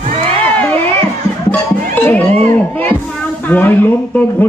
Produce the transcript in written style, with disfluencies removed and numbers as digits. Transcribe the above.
เบส โอ้โห เบสงามตา มวยล้มต้มคน